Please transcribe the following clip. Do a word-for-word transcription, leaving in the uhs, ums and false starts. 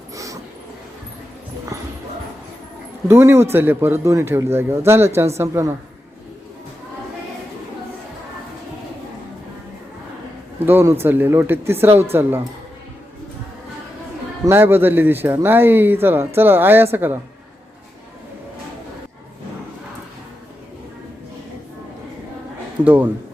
दोन्ही उचलले, परत दोन्ही ठेवले जागेवर. झालं, चान्स संपला ना. दोन उचलले लोटे, तिसरा उचलला. नाही बदलली दिशा, नाही. चला चला, आहे असं करा. दोन.